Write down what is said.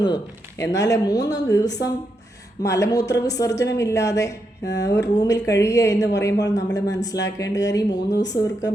എന്നാൽ 3 ദിവസം മലമൂത്ര വിസർജനമില്ലാതെ ഒരു റൂമിൽ കഴിയുക എന്ന് പറയുമ്പോൾ നമ്മൾ മനസ്സിലാക്കേണ്ട കാര്യം, ഈ 3 ദിവസം ഇവർക്ക്